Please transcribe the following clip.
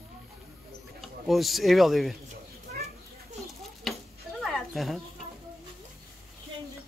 O evi al evi. Hı hı.